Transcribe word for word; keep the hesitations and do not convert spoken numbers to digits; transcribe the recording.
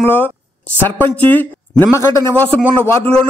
సర్పంచి నిమ్మగడ్డ నివాసం ఉన్న వార్డులోనూ.